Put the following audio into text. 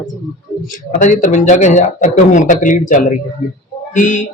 پتہ جی، 53,000 تک ہن تک لیڈ چل رہی ہے کی؟